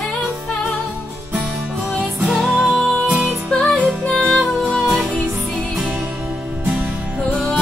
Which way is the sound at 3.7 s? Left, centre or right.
Centre.